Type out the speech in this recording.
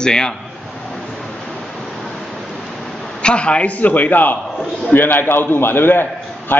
怎样？它还是回到原来高度嘛，对不对？还。